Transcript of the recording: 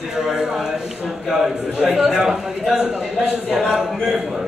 Zero, it's called Go. Now, it measures the amount of movement.